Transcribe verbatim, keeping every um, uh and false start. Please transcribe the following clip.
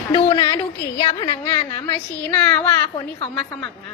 ดูนะ ดูกิริยาพนักงานนะ มาชี้หน้าว่าคนที่เขามาสมัครงาน